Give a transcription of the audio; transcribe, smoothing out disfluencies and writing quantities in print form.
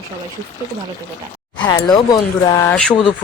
সবাই সুস্থ থেকো, ভালো থেকো। হ্যালো বন্ধুরা, শুভ দুপুর।